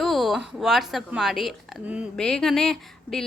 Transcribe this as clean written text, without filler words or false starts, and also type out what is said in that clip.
WhatsApp ಮಾಡಿ, ಬೇಗನೆ.